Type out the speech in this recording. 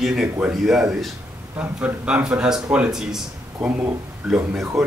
Tiene cualidades Bamford has qualities como los mejores.